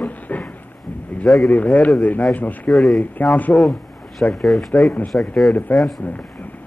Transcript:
Executive head of the National Security Council, Secretary of State, and the Secretary of Defense, and the